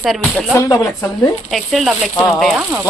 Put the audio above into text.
Sir, వీటిలో? XL, double XL అండి. XL, double XL ఉంటాయా?